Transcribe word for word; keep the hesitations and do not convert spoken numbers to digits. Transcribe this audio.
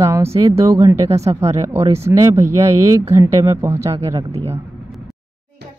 गांव से दो घंटे का सफ़र है और इसने भैया एक घंटे में पहुंचा के रख दिया।